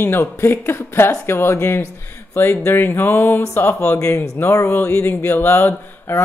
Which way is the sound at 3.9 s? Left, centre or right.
Left.